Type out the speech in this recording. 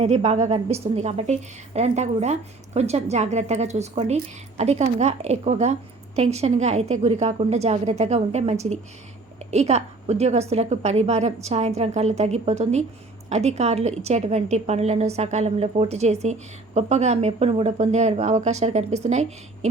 అనేది బాగా కనిపిస్తుంది. కాబట్టి అదంతా కూడా కొంచెం జాగ్రత్తగా చూసుకోండి. అధికంగా ఎక్కువగా టెన్షన్గా అయితే గురి కాకుండా జాగ్రత్తగా ఉంటే మంచిది. ఇక ఉద్యోగస్తులకు పరిభారం సాయంత్రం కల్లా తగ్గిపోతుంది. అధికారులు ఇచ్చేటువంటి పనులను సకాలంలో పూర్తి చేసి గొప్పగా మెప్పును కూడా పొందే అవకాశాలు కనిపిస్తున్నాయి.